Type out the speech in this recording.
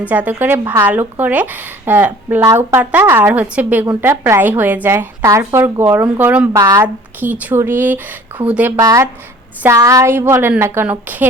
যাতে করে ভালো করে লাউ পাতা আর হচ্ছে বেগুনটা ফ্রাই হয়ে যায়। তারপর গরম গরম ভাত, খিচুড়ি, খুদে ভাত, যাই বলেন না কেন।